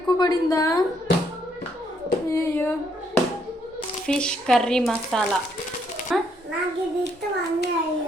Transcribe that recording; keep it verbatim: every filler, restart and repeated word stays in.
ఎక్కువ పడిందా? అయ్యో. Fish curry masala. నాకు ఇది ఇష్టం అన్నీ.